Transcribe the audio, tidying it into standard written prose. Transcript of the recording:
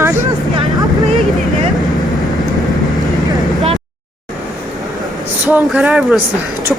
Şurası yani Akra'ya gidelim. Son karar burası. Çok